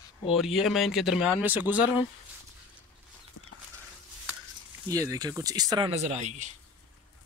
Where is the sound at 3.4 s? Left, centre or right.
Left.